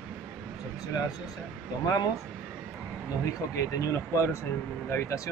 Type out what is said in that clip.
Nos ofreció la gaseosa, tomamos, nos dijo que tenía unos cuadros en la habitación.